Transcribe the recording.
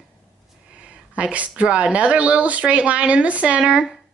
I draw another little straight line in the center.